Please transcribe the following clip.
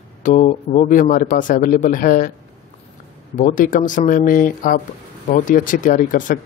तो वो भी हमारे पास अवेलेबल है। बहुत ही कम समय में आप बहुत ही अच्छी तैयारी कर सकते।